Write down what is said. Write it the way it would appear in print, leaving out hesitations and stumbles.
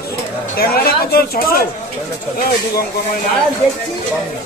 ট্যাংরাটা কত? 600। একটু কম কমায় না। দেখছি।